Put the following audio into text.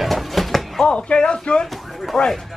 Oh, okay, that was good. All right.